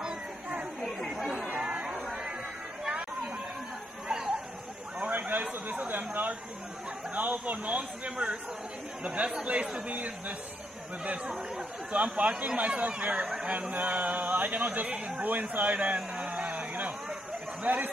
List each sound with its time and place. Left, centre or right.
0.7 s chatter: centre
1.5 s chatter: right
5.2 s a sound: right
9.0 s a man's voice: right
11.9 s a man's voice: right
14.7 s speech: right
15.2 s a sound: right
17.6 s speech: right